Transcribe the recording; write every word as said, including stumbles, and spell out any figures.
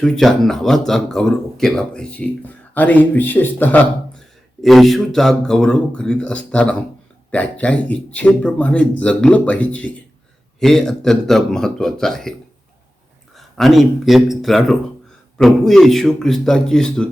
येशूच्या नावाचा गौरव केला पाहिजे आणि विशेषतः येशूचा गौरव करीत असताना त्याच्या इच्छेप्रमाणे जगलं पाहिजे, हे अत्यंत महत्त्वाचं आहे. आणि प्रिय मित्रांनो, प्रभू येशू ख्रिस्ताची स्तुती.